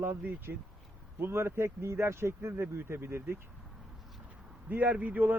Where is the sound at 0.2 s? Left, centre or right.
Right.